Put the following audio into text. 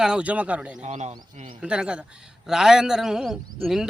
ఉద్యమకారుడు ఆయన. అవునవును. అంతేనా కదా? రాజేంద్రను నిండు.